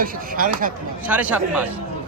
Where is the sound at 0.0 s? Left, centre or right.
Right.